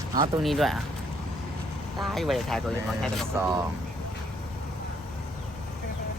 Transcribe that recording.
อ๋อ ตรงนี้ด้วยอ่ะ ได้ไว้ถ่ายตัวเอง หนึ่ง สอง